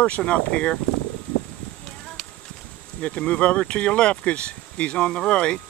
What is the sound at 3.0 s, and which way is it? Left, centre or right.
Speech, centre.